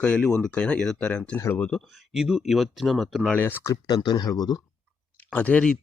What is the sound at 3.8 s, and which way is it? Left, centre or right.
Speech, left.